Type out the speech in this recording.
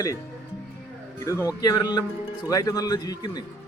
ഇത് നോക്കിയവരെല്ലാം സുഖമായിട്ടൊന്നല്ലോ ജീവിക്കുന്നേ.